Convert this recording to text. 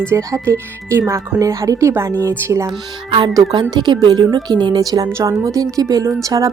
নিজের হাতে এই মাখনের হাঁড়িটি বানিয়েছিলাম। আর দোকান থেকে বেলুনও কিনে এনেছিলাম। জন্মদিন কি বেলুন ছাড়া?